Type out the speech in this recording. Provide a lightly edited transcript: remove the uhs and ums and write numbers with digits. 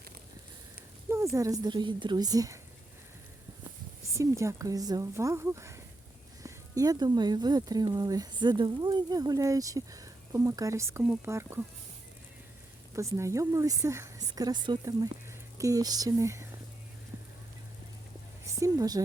Ну, а зараз, дорогі друзі, всім дякую за увагу. Я думаю, ви отримали задоволення, гуляючи по Макарівському парку. Познайомилися з красотами Київщини. Всім бажаю.